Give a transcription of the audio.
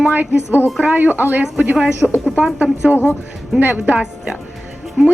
Мають ні свого краю, але я сподіваюся, що окупантам цього не вдасться.